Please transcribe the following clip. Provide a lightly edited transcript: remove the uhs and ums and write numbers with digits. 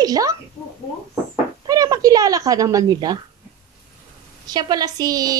Lang. Para makilala ka naman nila. Siya pala si